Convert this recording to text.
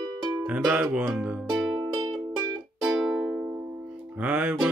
And I wonder.